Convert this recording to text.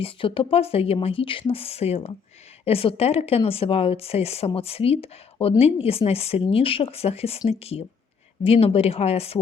Топаза є магічна сила. Езотерики називають цей самоцвіт одним із найсильніших захисників. Він оберігає свого.